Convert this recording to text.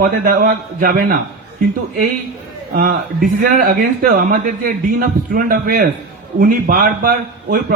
পদে দেওয়া যাবে না। কিন্তু এই ডিসিশনের আগেনস্টেও আমাদের যে dean of student affairs, উনি বারবার ওই